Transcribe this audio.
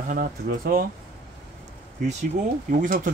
하나 들어서 드시고 여기서부터.